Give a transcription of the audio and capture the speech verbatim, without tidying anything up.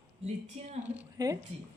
ലിച്ചിനെ നമ്മൾ ലിച്ചി.